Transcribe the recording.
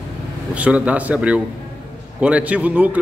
Professora Dácia Abreu, Coletivo Núcleo.